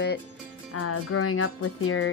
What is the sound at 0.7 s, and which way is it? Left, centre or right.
Speech, left.